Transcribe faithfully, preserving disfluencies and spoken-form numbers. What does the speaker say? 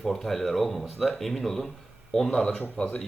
Forteyle'ler olmaması da emin olun onlarla çok fazla.